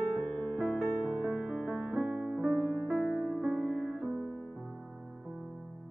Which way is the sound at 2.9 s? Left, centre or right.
Centre.